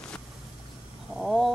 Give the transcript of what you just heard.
好。